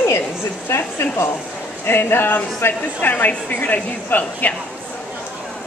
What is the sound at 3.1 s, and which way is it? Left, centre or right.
Speech, left.